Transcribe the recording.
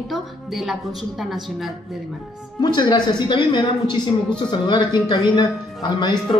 De la Consulta Nacional de Demandas. Muchas gracias. Y también me da muchísimo gusto saludar aquí en cabina al maestro